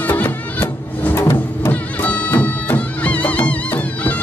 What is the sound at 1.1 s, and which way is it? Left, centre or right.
Music, left.